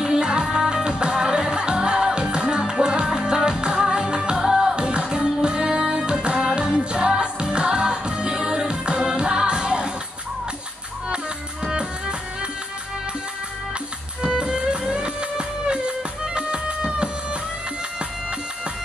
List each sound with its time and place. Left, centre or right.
0.0 s music: right
11.7 s music: right
14.2 s music: right